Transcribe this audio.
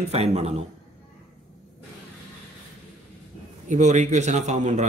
Find பண்ணணும். இப்போ ஒரு ஈக்குவேஷனாக ஃபார்ம் பண்ணுறோம்.